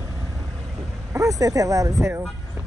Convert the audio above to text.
I said that loud as hell.